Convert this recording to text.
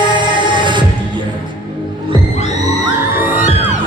(no speech)